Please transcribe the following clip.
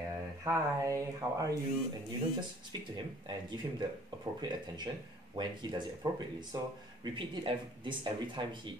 Hi, how are you? And just speak to him and give him the appropriate attention when he does it appropriately. So repeat this every time he